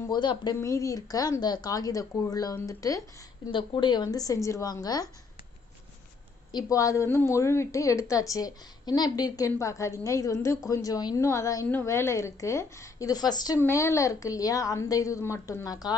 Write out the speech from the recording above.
போது அப்படியே மீதி இருக்க அந்த காகித கூழில் வந்துட்டு இந்த கூடையை வந்து செஞ்சுருவாங்க. இப்போ அது வந்து மொழுவிட்டு எடுத்தாச்சு. என்ன இப்படி இருக்கேன்னு பார்க்காதீங்க, இது வந்து கொஞ்சம் இன்னும் அதான் இன்னும் வேலை இருக்குது. இது ஃபஸ்ட்டு மேலே இருக்கு இல்லையா, அந்த இது மட்டும்தான்.